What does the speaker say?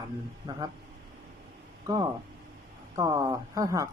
นะครับ ก็ ต่อถ้าหาก